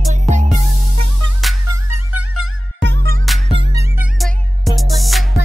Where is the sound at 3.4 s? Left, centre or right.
Centre.